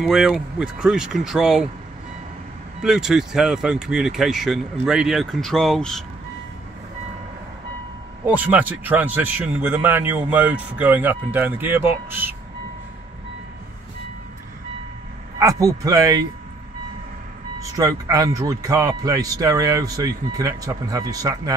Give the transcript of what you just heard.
Wheel with cruise control, Bluetooth telephone communication and radio controls, automatic transition with a manual mode for going up and down the gearbox, Apple Play stroke Android CarPlay stereo, so you can connect up and have your sat nav.